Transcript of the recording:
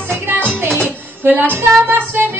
Grande, que la cama se me